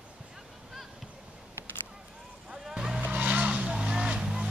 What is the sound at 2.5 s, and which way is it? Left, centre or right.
Vehicle, centre.